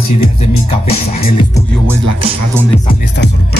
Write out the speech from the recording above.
Ideas de mi cabeza, el estudio es la caja donde sale esta sorpresa.